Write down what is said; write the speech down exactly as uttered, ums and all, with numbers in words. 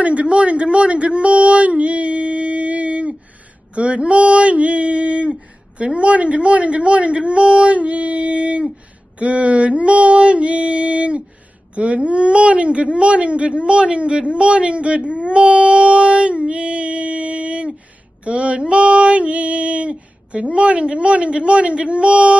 Good morning, good morning, good morning. Good morning. Good morning, good morning, good morning, good morning. Good morning. Good morning, good morning, good morning, good morning, good morning. Good morning. Good morning, good morning, good morning, good morning.